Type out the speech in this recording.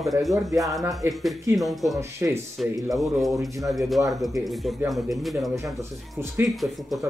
Opera edoardiana, e per chi non conoscesse il lavoro originale di Edoardo, che ricordiamo è del 1900, fu scritto e fu portato